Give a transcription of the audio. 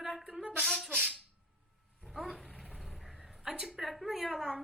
Bıraktığımda daha çok, ama açık bıraktığımda yağlandı.